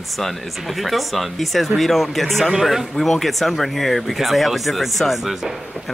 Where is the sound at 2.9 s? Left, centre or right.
Centre.